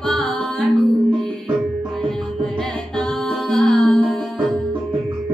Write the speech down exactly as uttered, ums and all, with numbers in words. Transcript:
ಪಾಡುವೆ ಅನವರತ.